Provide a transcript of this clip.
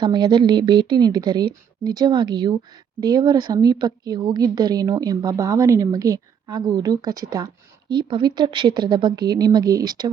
ಸಮಯದಲ್ಲಿ ಭೇಟಿ ನೀಡಿದರೆ ನಿಜವಾಗಿಯೂ ದೇವರ ಸಮೀಪಕ್ಕೆ ಹೋಗಿದ್ದರೇನೋ ಎಂಬ ಭಾವನೆ ನಿಮಗೆ ಆಗುವುದು ಖಚಿತ. ಈ ಪವಿತ್ರ ಕ್ಷೇತ್ರದ ಬಗ್ಗೆ ನಿಮಗೆ ಇಷ್ಟ.